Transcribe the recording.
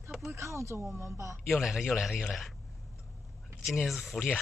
他不会靠着我们吧？又来了，又来了，又来了！今天是福利啊！